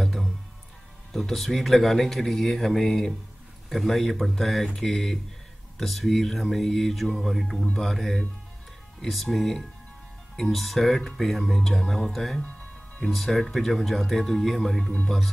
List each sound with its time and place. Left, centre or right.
0.0 s music: centre
1.1 s speech: centre
12.4 s speech: left
13.1 s speech: centre